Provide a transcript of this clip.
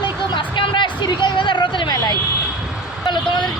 আলাইকুম, আজকে আমরা আসছি রিকাবীবাজার রথের মেলায়। চলো তোমাদের।